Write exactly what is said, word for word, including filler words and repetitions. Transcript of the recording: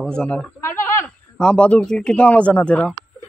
वजन है। हाँ बादू, कितना वजन है तेरा?